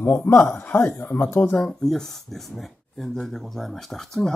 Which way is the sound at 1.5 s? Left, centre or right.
Centre.